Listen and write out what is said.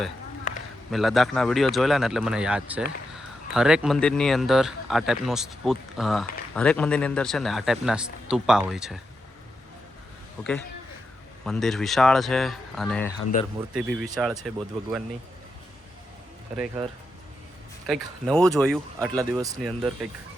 મેં લદ્દાખના વિડીયો જોયેલા ને એટલે મને યાદ છે. હરેક મંદિરની અંદર આ ટાઈપનો હરેક મંદિરની અંદર છે ને આ ટાઈપના સ્તૂપા હોય છે. ઓકે, મંદિર વિશાળ છે અને અંદર મૂર્તિ બી વિશાળ છે બૌદ્ધ ભગવાનની. ખરેખર કંઈક નવું જોયું આટલા દિવસની અંદર કંઈક.